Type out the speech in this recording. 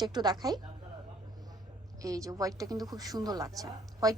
একটু দেখাই, এই যে হোয়াইটটা কিন্তু খুব সুন্দর লাগছে। হোয়াইট।